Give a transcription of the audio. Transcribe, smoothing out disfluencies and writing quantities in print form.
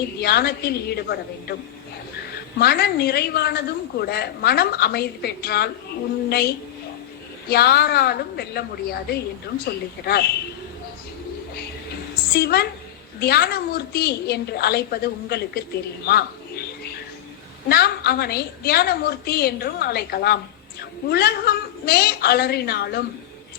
தியானத்தில் ஈடுபட வேண்டும். மன நிறைவானதும் கூட மனம் அமைதி பெற்றால் உன்னை யாராலும் வெல்ல முடியாது என்றும் சொல்லுகிறார். சிவன் தியானமூர்த்தி என்று அழைப்பது உங்களுக்கு தெரியுமா? நாம் அவனை தியானமூர்த்தி என்றும் அழைக்கலாம். உலகமே அலறினாலும்.